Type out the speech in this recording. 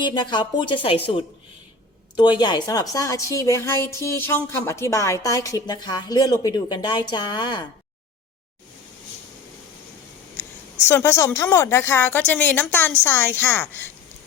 พนะคะ ปู้จะใส่สูตร ตัวใหญ่สำหรับสร้างอาชีพไว้ให้ที่ช่องคำอธิบายใต้คลิปนะคะ เลื่อนลงไปดูกันได้จ้า ส่วนผสมทั้งหมดนะคะก็จะมีน้ำตาลทรายค่ะ